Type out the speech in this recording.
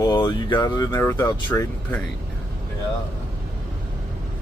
Well, you got it in there without trading paint. Yeah.